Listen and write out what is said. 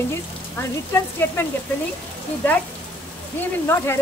आनी return statement घेतली की that we will not.